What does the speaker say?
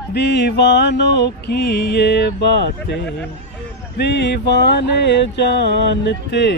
दीवानों की ये बातें दीवाने जानते।